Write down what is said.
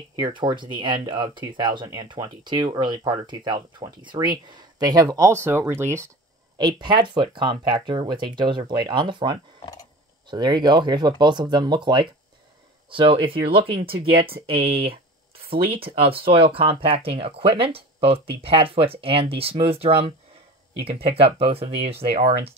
Here towards the end of 2022, early part of 2023. They have also released a padfoot compactor with a dozer blade on the front. So there you go. Here's what both of them look like. So if you're looking to get a fleet of soil compacting equipment, both the padfoot and the smooth drum, you can pick up both of these. They are in